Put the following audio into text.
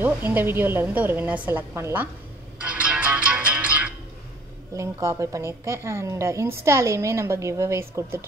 இந்த வீடியோவிலேருந்து ஒரு winner select பண்ணலாம். லிங்க் காப்பி பண்ணியிருக்கேன். அண்ட் இன்ஸ்டாலேயுமே நம்ம கிவ் அவேஸ் கொடுத்துட்டு.